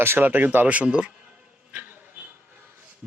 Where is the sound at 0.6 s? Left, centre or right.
Right.